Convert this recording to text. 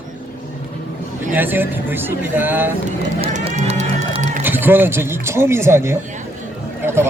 안녕하세요, 비보이스입니다. 그거는 저 처음 인사 아니에요?